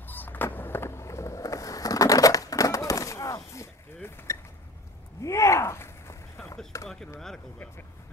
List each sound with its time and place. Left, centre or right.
0.0 s skateboard: left
5.2 s gasp: left
6.7 s chop: left